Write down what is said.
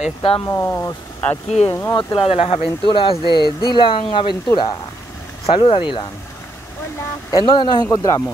Estamos aquí en otra de las aventuras de Dylan Aventura. Saluda, Dylan. Hola. ¿En dónde nos encontramos?